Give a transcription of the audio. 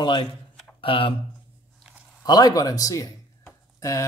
Like, I like what I'm seeing.